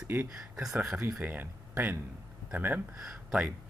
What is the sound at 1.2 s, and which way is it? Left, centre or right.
Speech, right.